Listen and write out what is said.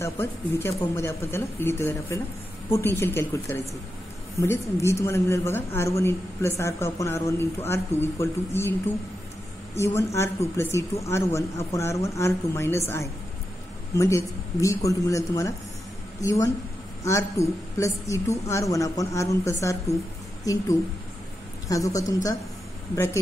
आपण व्हीच्या फॉर्ममध्ये आपण त्याला लिहितोय आणि आपल्याला पोटेन्शियल कॅल्क्युलेट करायचं आहे. म्हणजेच व्ही तुम्हाला मिळेल बघा, R1 in plus R2 upon R1 into R2 equal to E into E1 R2 plus E2 R1 upon R1 R2 minus I. म्हणजेच V equal to मिळेल तुम्हाला E1 R2 plus E2 R1 upon R1 plus R2 into हा जो का तुमचा bracket.